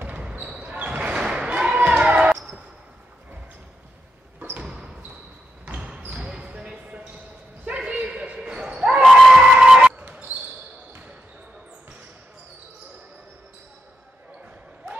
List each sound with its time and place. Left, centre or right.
0.1 s basketball bounce: centre
4.6 s a sound: centre
5.8 s basketball bounce: centre